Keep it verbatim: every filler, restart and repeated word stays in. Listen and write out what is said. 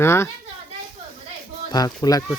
นะ ฝากกดไลค์กด